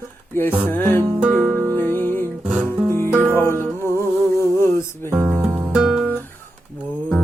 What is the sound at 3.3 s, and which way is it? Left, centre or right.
Music, left.